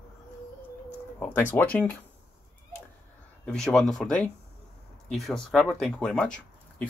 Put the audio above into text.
Well, thanks for watching. I wish you a wonderful day. If you're a subscriber, thank you very much. If